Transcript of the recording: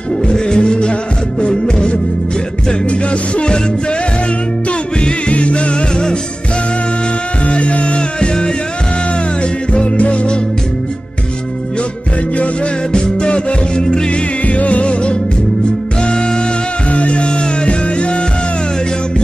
Vuela dolor, que tengas suerte en tu vida. Ay, ay, ay, ay, dolor, yo te lloré todo un río. Ay, ay, ay, ay, amor.